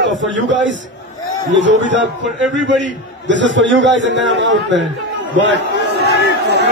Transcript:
For you guys, ये जो भी था, For everybody. This is for you guys and then I'm out, man. But.